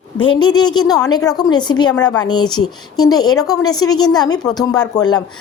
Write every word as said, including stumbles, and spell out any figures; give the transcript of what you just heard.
ভেন্ডি দিয়ে কিন্তু অনেক রকম রেসিপি আমরা বানিয়েছি, কিন্তু এরকম রেসিপি কিন্তু আমি প্রথমবার করলাম।